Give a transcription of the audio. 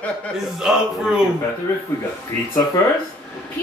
This is up for real. Better if we got pizza first.